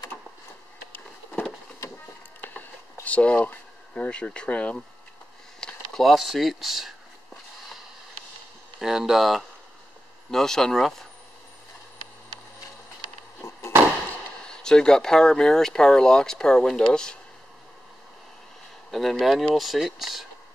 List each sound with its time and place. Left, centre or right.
2.4 s a sound: left
3.9 s speech: centre
5.6 s a sound: centre
5.9 s speech: centre
8.7 s speech: centre
13.4 s chop: left
14.5 s speech: centre
18.9 s speech: centre